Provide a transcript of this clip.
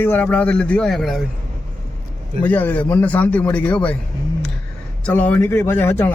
વાર આપણે હાથે લીધી હોય અહીંયા આગળ આવીને મજા આવી ગઈ, મનને શાંતિ મળી ગઈ હો ભાઈ. ચલો હવે નીકળી પાછા હચાણા.